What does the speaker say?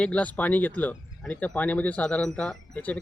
एक ग्लास पाणी घेतलं आणि त्या पाण्यामध्ये साधारणतः त्याच्यापेक्षा.